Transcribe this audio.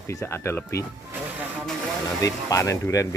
Bisa ada lebih. Nanti panen durian.